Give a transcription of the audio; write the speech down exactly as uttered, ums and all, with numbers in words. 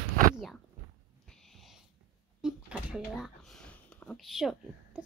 Yeah. Can't show you that. I can show you this.